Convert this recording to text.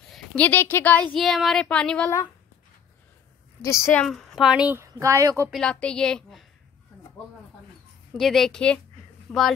ये देखिए गाइस, ये हमारे पानी वाला जिससे हम पानी गायों को पिलाते। ये देखिए बाल्टी।